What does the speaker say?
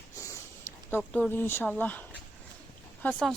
Doktor inşallah. Hasan.